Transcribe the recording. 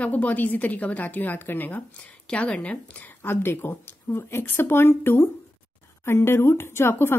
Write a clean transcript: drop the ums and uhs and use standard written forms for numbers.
आपको बहुत इजी तरीका बताती हूँ याद करने का। क्या करना है, अब देखो x upon 2 under root जो आपको।